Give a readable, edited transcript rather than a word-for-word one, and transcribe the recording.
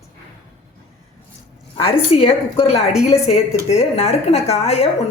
அரிசியை குக்கரில் அடியில் சேர்த்துட்டு நறுக்கின காயை.